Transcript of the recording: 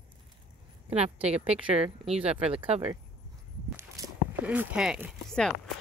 Gonna have to take a picture and use that for the cover. Okay, so.